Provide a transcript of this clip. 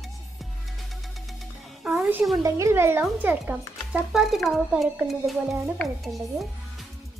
ആവശ്യമുണ്ടെങ്കിൽ വെള്ളവും ചേർക്കാം. ചപ്പാത്തി മാവ് പരക്കുന്നത് പോലെയാണ് പരത്തേണ്ടത്.